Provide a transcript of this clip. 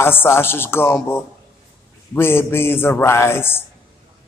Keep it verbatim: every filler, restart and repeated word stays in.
Sausage gumbo, red beans and rice.